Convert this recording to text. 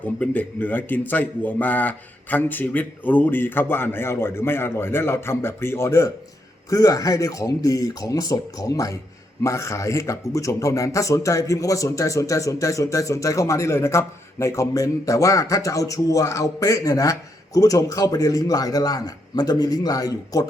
ผมเป็นเด็กเหนือกินไส้อั่วมาทั้งชีวิตรู้ดีครับว่าอันไหนอร่อยหรือไม่อร่อย และเราทำแบบ pre-order เพื่อให้ได้ของดีของสดของใหม่ มาขายให้กับคุณผู้ชมเท่านั้น ถ้าสนใจพิมพ์คำว่าสนใจสนใจสนใจสนใจสนใจเข้ามาได้เลยนะครับ ในคอมเมนต์แต่ว่าถ้าจะเอาชัวร์เอาเป๊ะเนี่ยนะ คุณผู้ชมเข้าไปในลิงก์ไลน์ด้านล่างอ่ะมันจะมีลิงก์ไลน์อยู่กด